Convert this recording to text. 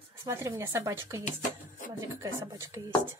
Смотри, у меня собачка есть. Смотри, какая собачка есть.